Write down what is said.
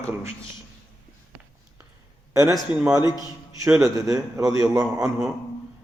Kılmıştır. Enes bin Malik şöyle dedi radıyallahu anhu.